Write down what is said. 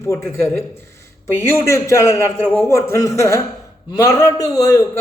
போட்டிருக்காரு. இப்போ YouTube channel நடத்துகிற ஒவ்வொருத்தனும் மரண்டு போய்.